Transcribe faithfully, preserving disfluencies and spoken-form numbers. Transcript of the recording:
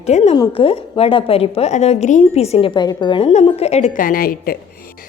നമുക്ക് വടപ്പരിപ്പ് അഥവാ ഗ്രീൻ പീസിന്റെ പരിപ്പ് വേണം നമുക്ക് എടുക്കാനായിട്ട്.